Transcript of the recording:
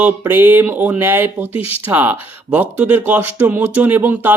প্রেম ও ন্যায় প্রতিষ্ঠা, ভক্তদের কষ্ট মোচন এবং।